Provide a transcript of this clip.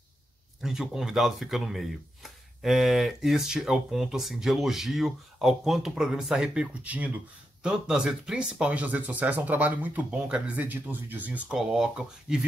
em que o convidado fica no meio. Este é o ponto assim, de elogio ao quanto o programa está repercutindo, tanto nas redes, principalmente nas redes sociais. É um trabalho muito bom, cara. Eles editam os videozinhos, colocam e